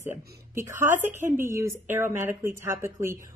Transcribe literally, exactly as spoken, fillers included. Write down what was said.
Because it can be used aromatically, topically,